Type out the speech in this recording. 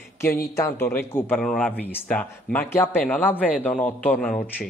Che ogni tanto recuperano la vista, ma che appena la vedono tornano ciechi.